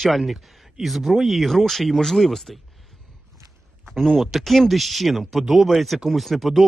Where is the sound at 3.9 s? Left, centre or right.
Centre.